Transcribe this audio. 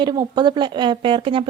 ഒരു 30 പേർക്ക് ഞാൻ.